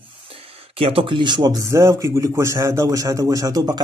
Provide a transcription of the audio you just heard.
كيعطوك les choix بزاف وكيقول لك واش هذا واش هذا واش هذا، وباقي.